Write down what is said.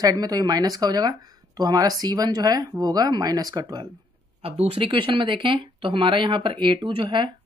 Side में तो ये माइनस का हो जाएगा, तो हमारा C1 जो है वो होगा माइनस का 12। अब दूसरी इक्वेशन में देखें तो हमारा यहाँ पर A2 जो है।